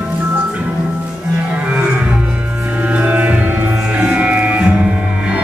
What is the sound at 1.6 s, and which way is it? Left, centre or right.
Music, right.